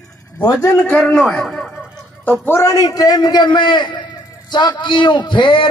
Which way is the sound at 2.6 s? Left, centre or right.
Left.